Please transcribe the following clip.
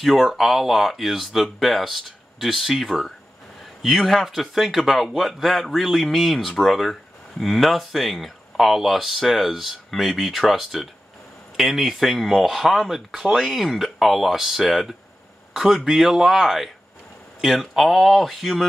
Your Allah is the best deceiver. You have to think about what that really means, brother. Nothing Allah says may be trusted. Anything Muhammad claimed Allah said could be a lie. In all human